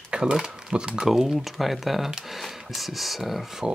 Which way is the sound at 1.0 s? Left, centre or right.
Centre.